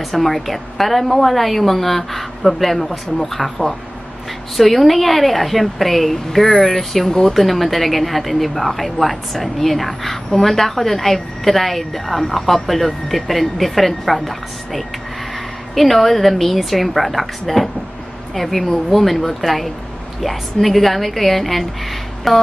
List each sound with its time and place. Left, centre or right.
0.1 s a woman's voice: centre